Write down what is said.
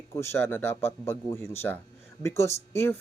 Ko siya na dapat baguhin siya. Because if